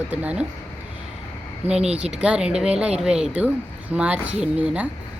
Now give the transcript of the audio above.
నేను ఈ చిట్కా 2025 మార్చి 8న.